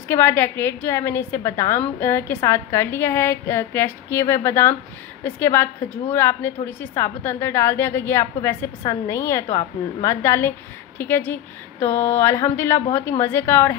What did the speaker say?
उसके बाद डेकोरेट जो है मैंने इसे बादाम के साथ कर लिया है, क्रश किए हुए बादाम। इसके बाद खजूर आपने थोड़ी सी साबुत अंदर डाल दें, अगर ये आपको वैसे पसंद नहीं है तो आप मत डालें, ठीक है जी। तो अल्हम्दुलिल्लाह बहुत ही मज़े का और।